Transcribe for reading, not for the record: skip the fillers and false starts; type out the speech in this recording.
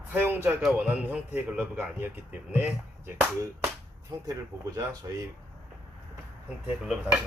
사용자가 원하는 형태의 글러브가 아니었기 때문에 이제 그 형태를 보고자 저희 형태의 글러브를 다시.